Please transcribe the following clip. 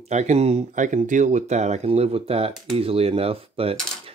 I can deal with that. I can live with that easily enough, but